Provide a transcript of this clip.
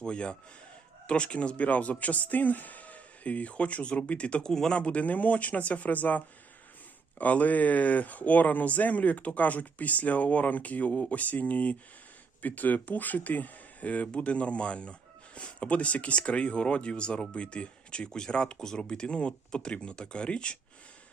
Своя. Трошки назбирав запчастин і хочу зробити таку, вона буде не мощна, ця фреза, але орану землю, як то кажуть, після оранки осінньої підпушити буде нормально. Або десь якісь краї городів заробити, чи якусь градку зробити. Ну, от потрібна така річ.